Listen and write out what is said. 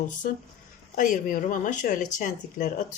Olsun. Ayırmıyorum ama şöyle çentikler atıyorum.